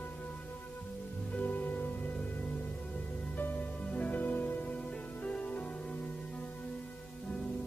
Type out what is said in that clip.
(no speech)